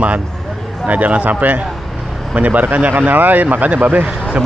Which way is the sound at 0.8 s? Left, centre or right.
Right.